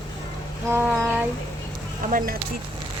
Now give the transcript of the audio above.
High, আমার নাতি।